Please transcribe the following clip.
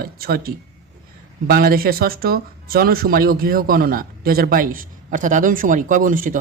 6টি। বাংলাদেশের ষষ্ঠ জনশুমারি ও গৃহগণনা 2022 অর্থাৎ আদমশুমারি কবে অনুষ্ঠিত?